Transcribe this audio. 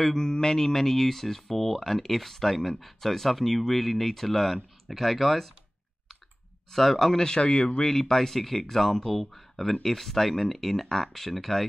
Many, many uses for an if statement, so it's something you really need to learn. Okay guys, so I'm going to show you a really basic example of an if statement in action. Okay,